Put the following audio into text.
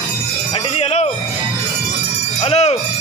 Aunty ji hello hello.